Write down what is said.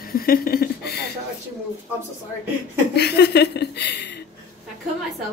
Oh gosh, I actually moved. I'm so sorry. I cut myself.